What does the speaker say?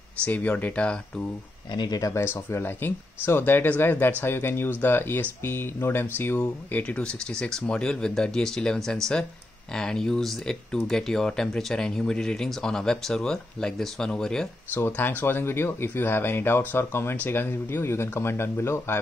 Save your data to any database of your liking. So there it is, guys. That's how you can use the ESP NodeMCU 8266 module with the DHT11 sensor and use it to get your temperature and humidity readings on a web server like this one over here. So thanks for watching the video. If you have any doubts or comments regarding this video, you can comment down below. I